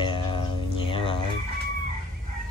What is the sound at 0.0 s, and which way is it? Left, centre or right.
Music, centre.